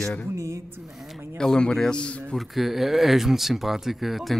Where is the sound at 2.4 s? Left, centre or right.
Centre.